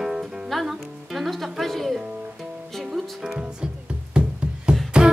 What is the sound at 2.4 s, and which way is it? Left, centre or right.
Music, centre.